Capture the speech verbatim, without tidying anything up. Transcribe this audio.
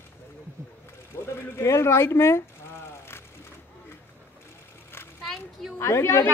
KL right में। Thank you. Wait wait.